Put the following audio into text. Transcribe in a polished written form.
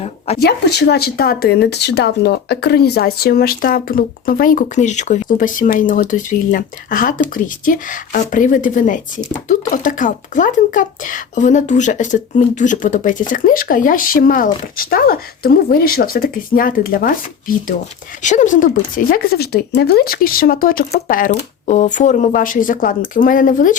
А я почала читати нещодавно екранізацію масштабну новеньку книжечку Клуба сімейного дозвілля Агату Крісті "Привиди Венеції". Тут отака обкладинка, вона мені дуже подобається ця книжка. Я ще мало прочитала, тому вирішила все-таки зняти для вас відео. Що нам знадобиться? Як завжди, невеличкий шматочок паперу форму вашої закладинки. У мене невеличкий.